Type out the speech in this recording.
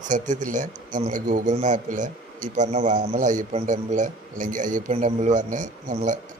സത്യത്തിൽ നമ്മൾ ഗൂഗിൾ മാപ്പിൽ ഈ പറഞ്ഞ വാമല അയ്യപ്പൻ ടെമ്പിൾ അല്ലെങ്കിൽ അയ്യപ്പൻ ടെമ്പിൾ പറഞ്ഞ് നമ്മൾ.